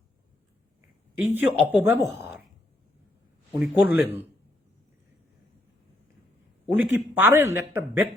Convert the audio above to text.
এই যে অপব্যবহার উনি করলেন, উনি কি পারেন একটা ব্যক্তি?